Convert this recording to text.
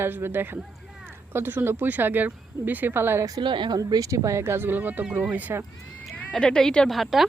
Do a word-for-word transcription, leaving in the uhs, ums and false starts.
আসবে। দেখেন কত সুন্দর পুঁই শাকের বিচি ফালায় রাখছিল, এখন বৃষ্টি পায়ে গাছগুলো কত গ্রো হয়েছে। এটা একটা ইটের ভাটা।